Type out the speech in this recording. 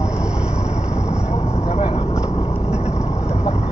邪魔やな。